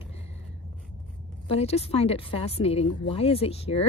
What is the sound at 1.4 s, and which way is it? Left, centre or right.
Speech, centre.